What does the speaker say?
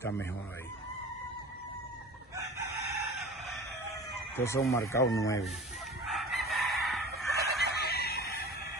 Está mejor ahí. Estos son marcados 9.